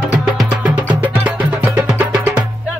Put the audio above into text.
(no speech)